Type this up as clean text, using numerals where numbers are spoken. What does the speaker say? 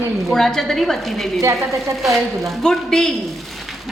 कोणाच्या तरी वतीने लिहिले. ते आता त्याच्यात कळेल तुला. Good day.